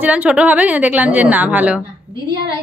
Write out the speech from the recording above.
ছোট হবে, কিন্তু দেখলাম যে না, ভালো। দিদি আর।